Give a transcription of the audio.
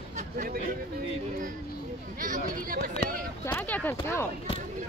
क्या क्या करते हो?